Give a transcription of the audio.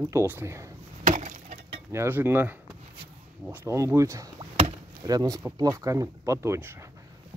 Толстый. Неожиданно, может, он будет рядом с поплавками потоньше.